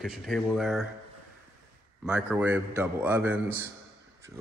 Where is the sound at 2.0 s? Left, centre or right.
Centre.